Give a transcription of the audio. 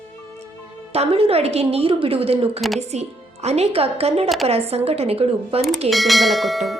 ತಮಿಳುನಾಡಿಗೆ ನೀರು ಬಿಡುವುದನ್ನು ಖಂಡಿಸಿ ಅನೇಕ ಕನ್ನಡ ಪರ ಸಂಘಟನೆಗಳು ಬಂದ್ಗೆ ಬೆಂಬಲ ಕೊಟ್ಟವು.